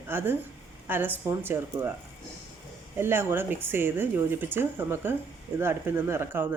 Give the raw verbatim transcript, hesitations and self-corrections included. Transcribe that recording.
അത് അര സ്പൂൺ ചേർക്കുക. എല്ലാം കൂടെ മിക്സ് ചെയ്ത് യോജിപ്പിച്ച് നമുക്ക് ഇത് അടുപ്പിൽ നിന്ന് ഇറക്കാവുന്ന.